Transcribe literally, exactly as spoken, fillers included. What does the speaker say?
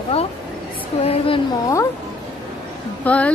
Square One Mall.